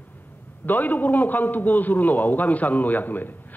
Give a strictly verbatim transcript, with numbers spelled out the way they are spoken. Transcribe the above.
台所の監督をするのはおかみさんの役目で。